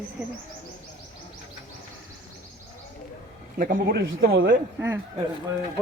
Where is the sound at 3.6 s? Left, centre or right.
Right.